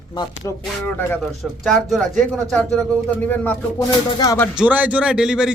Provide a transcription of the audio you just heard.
মাত্র 15 টাকা দর্শক, চার জোড়া, যে কোনো চার জোড়া কবুতর নেবেন মাত্র 15 টাকা। আবার জোড়ায় জোড়ায় ডেলিভারি।